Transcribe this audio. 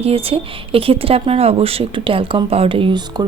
গিয়েছে। এক্ষেত্রে আপনারা অবশ্যই একটু talcum powder use করবেন।